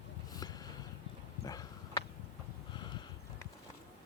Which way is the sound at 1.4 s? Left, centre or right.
Centre.